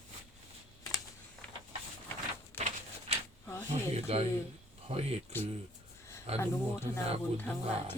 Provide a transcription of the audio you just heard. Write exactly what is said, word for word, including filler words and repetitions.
เพราะเหตุคือ เพราะเหตุคือ อนุโมทนาบุญทั้งหลาย